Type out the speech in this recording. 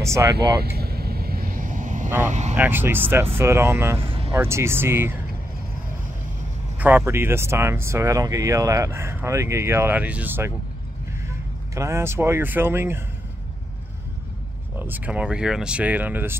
Sidewalk, not actually step foot on the RTC property this time, so I don't get yelled at. I didn't get yelled at. He's just like, can I ask while you're filming? I'll just come over here in the shade under this